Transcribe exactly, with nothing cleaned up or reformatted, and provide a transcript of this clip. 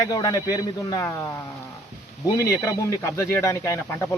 గౌడ్ అనే పేరు మీద ఉన్న భూమిని, ఎకర భూమిని కబ్జా చేయడానికి ఆయన పంట పొలాలు.